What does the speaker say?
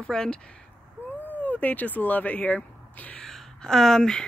Friend. Ooh, they just love it here.